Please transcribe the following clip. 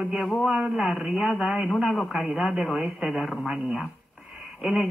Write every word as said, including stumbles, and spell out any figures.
Llevó a la riada en una localidad del oeste de Rumanía. En el